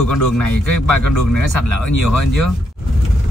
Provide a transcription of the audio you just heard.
Con đường này, cái ba con đường này nó sạt lở nhiều hơn chứ.